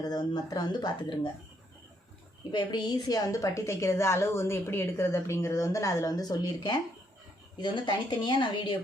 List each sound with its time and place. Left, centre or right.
0.0 s speech: left
2.5 s a woman's voice: left
7.5 s speech: left